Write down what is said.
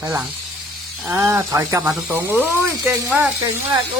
ถอยหลัง ถอยกลับมาตรงๆอุ้ยเก่งมากเก่งมาก